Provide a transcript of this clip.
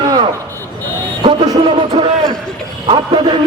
গত 16 বছরের আপনাদের।